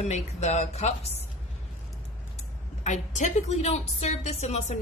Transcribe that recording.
Make the cups. I typically don't serve this unless I'm